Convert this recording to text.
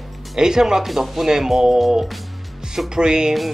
에이셉 라키 덕분에 뭐 수프림,